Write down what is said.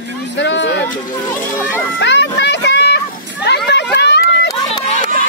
Drone.